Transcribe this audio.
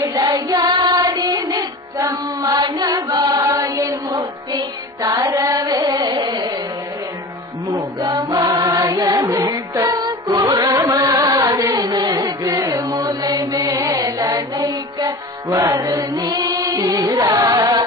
விளையாடி நித்தம் மணவாயில் முத்தி தரவே. முகமாய மீட்ட குரமாதினுக்கு முலை மேலணைக்க வருநீரா.